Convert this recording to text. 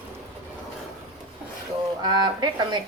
તો આ આપણે ટમેટા.